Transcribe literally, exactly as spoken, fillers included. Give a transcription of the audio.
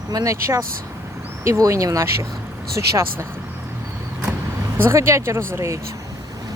Мине час і воїнів наших сучасних. Захотять — розриють.